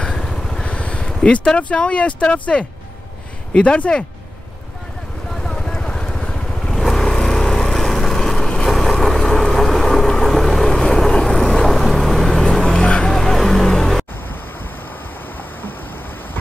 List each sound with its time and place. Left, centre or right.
0.0 s vehicle: centre
0.7 s vehicle: left
1.6 s speech: left
5.3 s vehicle: centre
12.4 s a sound: centre
12.8 s music: centre